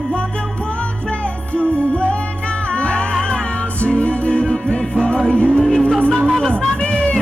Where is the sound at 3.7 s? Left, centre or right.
Left.